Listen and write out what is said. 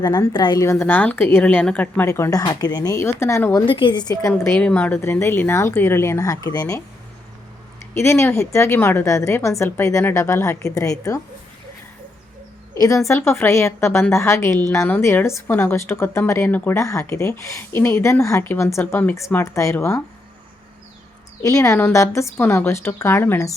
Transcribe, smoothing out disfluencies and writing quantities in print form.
ನಂತರ ಇಲ್ಲಿ ಒಂದು 4 ಈರುಳ್ಳಿಯನ್ನು ಕಟ್ ಮಾಡಿಕೊಂಡು ಹಾಕಿದ್ದೇನೆ. ಇವತ್ತು ನಾನು 1 kg chicken gravy ಮಾಡೋದ್ರಿಂದ ಇಲ್ಲಿ 4 ಈರುಳ್ಳಿಯನ್ನು ಹಾಕಿದ್ದೇನೆ. ಇದೇ ನೀವು ಹೆಚ್ಚಾಗಿ ಮಾಡೋದಾದರೆ ಒಂದು ಸ್ವಲ್ಪ ಇದನ್ನು ಡಬಲ್ ಹಾಕಿದರೆ ಆಯಿತು. ಇದೊಂದು ಸ್ವಲ್ಪ ಫ್ರೈ ಆಗ್ತಾ ಬಂದ ಹಾಗೆ ಇಲ್ಲಿ ನಾನೊಂದು 2 ಸ್ಪೂನ್ ಆಗುವಷ್ಟು ಕೊತ್ತಂಬರಿಯನ್ನು ಕೂಡ ಹಾಕಿದೆ. ಇನ್ನು ಇದನ್ನು ಹಾಕಿ ಒಂದು ಸ್ವಲ್ಪ ಮಿಕ್ಸ್ ಮಾಡ್ತಾ ಇರುವ. ಇಲ್ಲಿ ನಾನೊಂದು ಅರ್ಧ ಸ್ಪೂನ್ ಆಗುವಷ್ಟು ಕಾಳು ಮೆಣಸು.